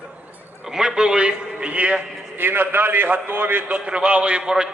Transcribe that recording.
Ми були, є і надалі готові до тривалої боротьби.